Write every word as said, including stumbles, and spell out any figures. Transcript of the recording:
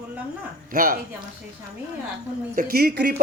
বললাম না, হ্যাঁ। এই যে আমার সেই স্বামী এখন নিজে তা কি কৃপা।